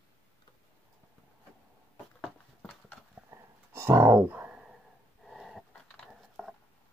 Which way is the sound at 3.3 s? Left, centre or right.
Right.